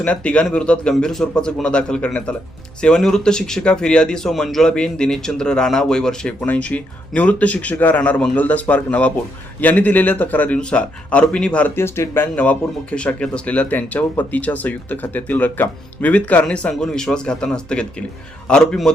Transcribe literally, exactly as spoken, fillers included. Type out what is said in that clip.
ठाण्यात तिघांविरोधात गंभीर स्वरूपाचा गुन्हा दाखल करण्यात आला. सेवानिवृत्त शिक्षिका फिर्यादी सौ मंजुळाबेन दिनेशचंद्र राणा, वय वर्ष एकोणऐंशी, निवृत्त शिक्षिका, राहणार मंगलदास पार्क, नवापूर यांनी दिलेल्या तक्रारीनुसार आरोपींनी भारतीय स्टेट बँक नवापूर मुख्य शाखेत असलेल्या त्यांच्या व पतीच्या संयुक्त खात्यातील रक्कम विविध कारणे सांगून विश्वासघातानं हस्तगत केली. आरोपी.